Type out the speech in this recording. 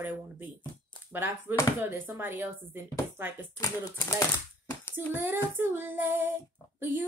They want to be. But I really feel that somebody else is in, it's like it's too little too late. Too little too late for you.